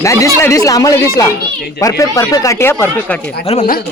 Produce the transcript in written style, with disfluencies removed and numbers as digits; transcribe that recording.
नाही, दिसला दिसला, आम्हाला दिसला. परफेक्ट परफेक्ट काठी आहे, परफेक्ट काठी आहे. बरोबर ना?